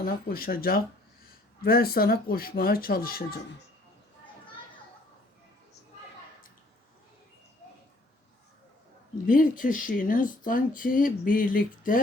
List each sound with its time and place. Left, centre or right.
0.0 s speech: left
9.2 s speech: left